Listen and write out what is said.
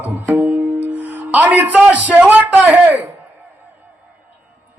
आणि चा शेवट आहे.